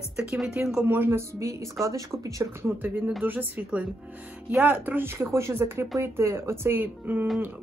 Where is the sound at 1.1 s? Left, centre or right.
Right.